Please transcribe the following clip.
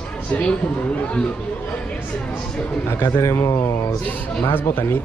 Acá tenemos más botanita.